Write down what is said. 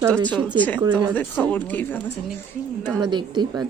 সব এসে চেক করে যাচ্ছে। খবর কি? তোমরা দেখতেই পাচ্ছ।